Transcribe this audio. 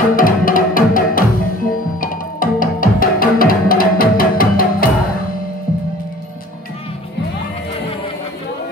(no speech)